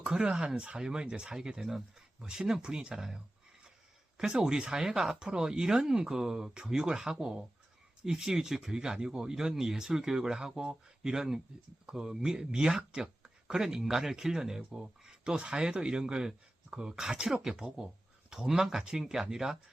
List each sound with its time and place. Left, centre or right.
0.0 s speech: right
0.8 s speech: centre
2.2 s speech: centre
4.2 s speech: centre